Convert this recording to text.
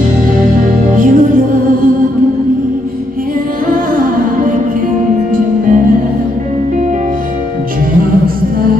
You look at me and I begin to melt. Just like